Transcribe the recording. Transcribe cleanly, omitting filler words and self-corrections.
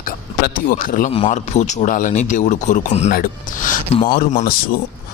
ప్రతి ఒక్కరిలో మార్పు చూడాలని దేవుడు కోరుకుంటున్నాడు. మారు మనస్సు.